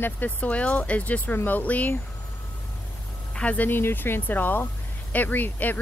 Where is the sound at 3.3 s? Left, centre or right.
Left.